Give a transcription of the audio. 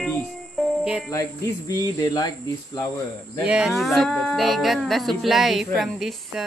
Bees. Get Like this bee, they like this flower. That bee like the flower. They got the supply Different, different. From this.